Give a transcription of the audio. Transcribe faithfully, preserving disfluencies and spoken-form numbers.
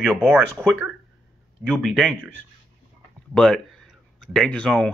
Your bar is quicker, you'll be dangerous. But Danger Zone.